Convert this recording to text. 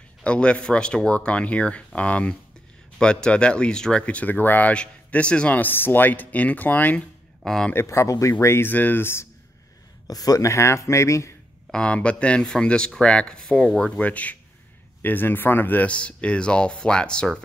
A lift for us to work on here, but that leads directly to the garage. This is on a slight incline. It probably raises a foot and a half maybe, but then from this crack forward, which is in front of this, is all flat surface.